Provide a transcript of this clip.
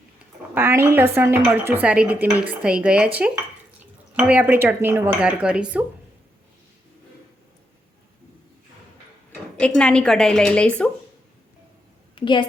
પાણી, લસણ ને મરચું સારી રીતે મિક્સ થઈ ગયા છે. હવે આપણે ચટણીનો વઘાર કરીશું. એક નાની કઢાઈ લઈ લઈશું. ગેસ.